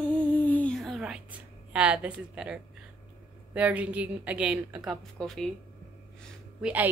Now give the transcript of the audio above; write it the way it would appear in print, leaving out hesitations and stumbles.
All right. Yeah, this is better. We are drinking again a cup of coffee. We ate.